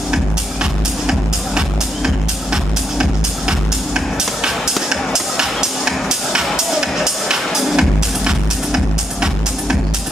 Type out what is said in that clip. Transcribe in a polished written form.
(no speech)